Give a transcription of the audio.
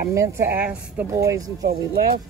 I meant to ask the boys before we left.